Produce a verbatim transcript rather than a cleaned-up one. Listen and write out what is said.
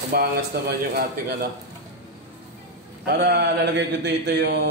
Umangas naman yung ating ano. Para lalagay ko dito yung